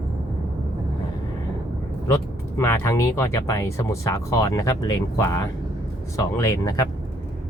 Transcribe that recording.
รถมาทางนี้ก็จะไปสมุทรสาครนะครับ เลนขวา 2 เลนนะครับ